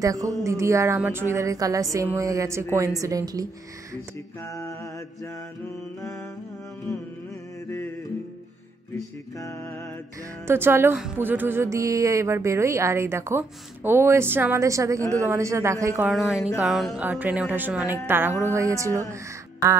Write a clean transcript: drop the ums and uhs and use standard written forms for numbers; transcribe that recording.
দেখো দিদি আর আমার চুড়িদারের কালার সেম হয়ে গেছে কোইন্সিডেন্টলি। তো চলো পুজো টুজো দিয়ে এবার বেরোই। আর এই দেখো ও এসছে আমাদের সাথে, কিন্তু তোমাদের সাথে দেখাই করানো হয়নি, কারণ ট্রেনে ওঠার সময় অনেক তাড়াহুড়ো হয়ে গেছিলো।